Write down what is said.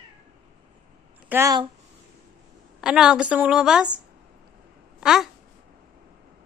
Ikaw. Ano, gusto mong lumabas? Ah?